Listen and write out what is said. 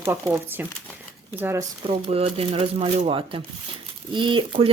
Упаковці. Зараз спробую один розмалювати. І